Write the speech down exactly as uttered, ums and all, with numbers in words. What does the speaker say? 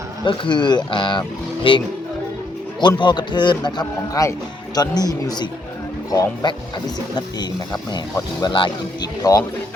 ก็คืออาเพลง คนพอกระเทินนะครับของค่ายจอห์นนี่มิวสิก ของแบ็คอภิสิทธิ์นั่นเองนะครับแหมพอถึงเวลากินอิ่มท้อง